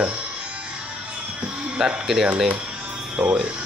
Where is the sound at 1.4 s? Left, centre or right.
Right.